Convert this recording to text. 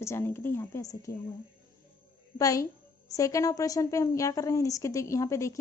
बचाने के लिए यहाँ पे ऐसा किया हुआ है। By second operation पे हम क्या कर रहे हैं, इसके यहाँ पे देखिए।